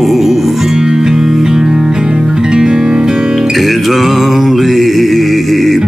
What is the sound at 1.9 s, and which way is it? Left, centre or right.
Music, right.